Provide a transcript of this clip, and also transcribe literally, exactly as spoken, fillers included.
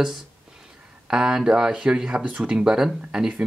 And uh, here you have the shooting button, and if you